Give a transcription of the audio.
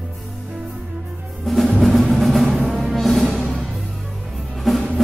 (no speech)